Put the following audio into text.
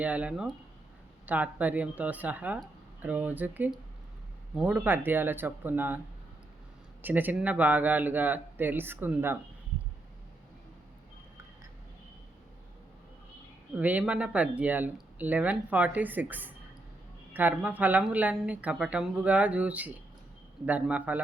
పద్యాలను తాత్పర్యంతో సహా రోజుకి 3 పద్యాల చొప్పున చిన్న చిన్న భాగాలుగా తెలుసుకుందాం. వేమన పద్యాలు 1146. కర్మఫలములన్నీ కపటంబుగా జూచి ధర్మఫలం.